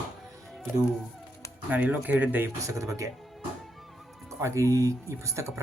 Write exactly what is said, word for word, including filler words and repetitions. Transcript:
ಇದು ನಾನೆಲ್ಲೋ ಕೇಳಿದ್ದೆ ಈ ಪುಸ್ತಕದ ಬಗ್ಗೆ. ಹಾಗೆ ಈ ಈ ಪುಸ್ತಕ.